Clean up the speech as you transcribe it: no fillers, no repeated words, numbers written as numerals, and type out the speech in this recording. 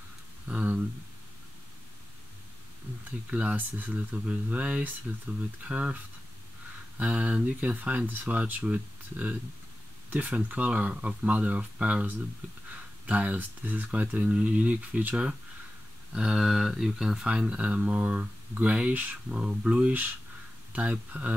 And the glass is a little bit raised, a little bit curved, and you can find this watch with different color of mother of pearls dials. This is quite a unique feature. You can find a more grayish, more bluish type.